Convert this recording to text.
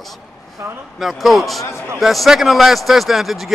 Now, Coach, that second to last touchdown that you